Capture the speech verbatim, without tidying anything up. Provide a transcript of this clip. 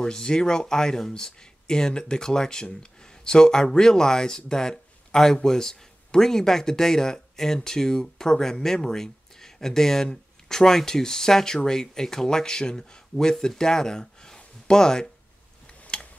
Were zero items in the collection. So I realized that I was bringing back the data into program memory and then trying to saturate a collection with the data, but